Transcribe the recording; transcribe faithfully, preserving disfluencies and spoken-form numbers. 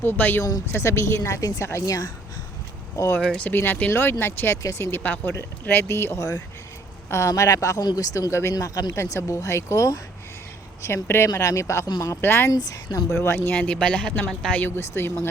Po ba yung sasabihin natin sa Kanya? Or sabihin natin, "Lord, not yet kasi hindi pa ako ready," or uh, marami pa akong gustong gawin, makamtan sa buhay ko. Siyempre, marami pa akong mga plans. Number one yan, di ba? Lahat naman tayo gusto yung mga